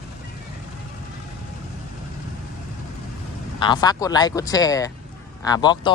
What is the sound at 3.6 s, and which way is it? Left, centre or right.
Speech, centre.